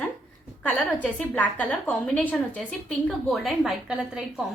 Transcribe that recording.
Colour వచ్చేసి black colour, combination వచ్చేసి pink, gold and white colour thread.